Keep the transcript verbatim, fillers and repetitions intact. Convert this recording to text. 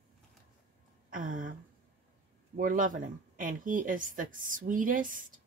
Um, we're loving him. And he is the sweetest.